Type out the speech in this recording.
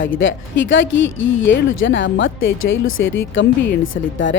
ಆಗಿದೆ. ಹೀಗಾಗಿ ಈ 7 ಜನ ಮತ್ತೆ ಜೈಲು ಸೇರಿ ಕಂಬಿ ಎಣಿಸಲಿದ್ದಾರೆ.